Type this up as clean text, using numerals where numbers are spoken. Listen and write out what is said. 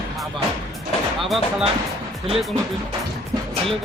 মা বাপ। মা বাপ ছাড়া ছেলে কোনো দিন ছেলে।